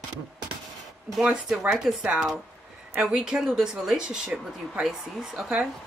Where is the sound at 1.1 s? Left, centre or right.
Centre.